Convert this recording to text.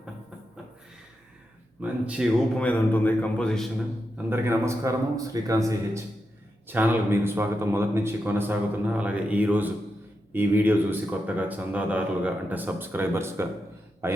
మంచి ఊపు మీద ఉంటుంది కంపోజిషన్. అందరికీ నమస్కారము. శ్రీకాంత్ సిహెచ్ ఛానల్కి మీకు స్వాగతం. మొదటి నుంచి కొనసాగుతున్న అలాగే ఈరోజు ఈ వీడియో చూసి కొత్తగా చందాదారులుగా అంటే సబ్స్క్రైబర్స్గా.